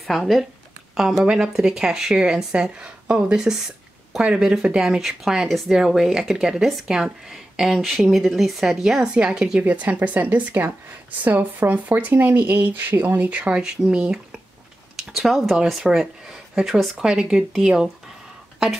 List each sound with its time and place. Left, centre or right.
0.0 s speech: centre
9.6 s a woman's voice: right
15.0 s speech: centre